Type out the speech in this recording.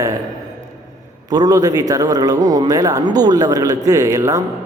பொருளுதவி தருவர்களுக்கும் உன் மேலே அன்பு உள்ளவர்களுக்கு எல்லாம்.